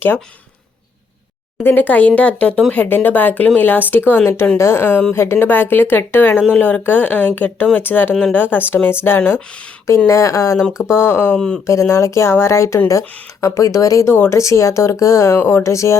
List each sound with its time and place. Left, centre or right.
1.6 s speech: left
10.1 s speech: left
10.6 s speech: centre
10.9 s speech: left
11.3 s speech: centre
11.6 s speech: left